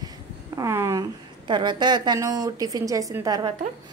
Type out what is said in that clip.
తర్వాత తను టిఫిన్ చేసిన తర్వాత.